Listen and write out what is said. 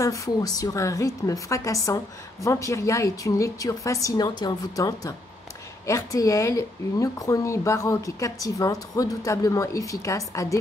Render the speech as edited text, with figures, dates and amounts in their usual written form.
Info sur un rythme fracassant, Vampyria est une lecture fascinante et envoûtante. RTL, une uchronie baroque et captivante, redoutablement efficace à